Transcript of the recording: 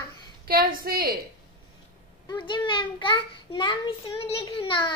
कैसे? मुझे मैम का नाम इसमें लिखना।